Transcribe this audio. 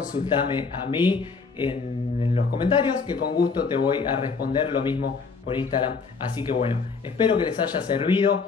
Consultame a mí en los comentarios, que con gusto te voy a responder lo mismo por Instagram. Así que bueno, espero que les haya servido.